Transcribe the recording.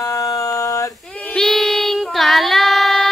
Pink color.